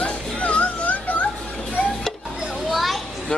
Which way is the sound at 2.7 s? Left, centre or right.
Centre.